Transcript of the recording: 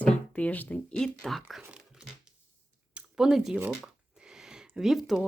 твій тиждень. І так, понеділок, вівторок.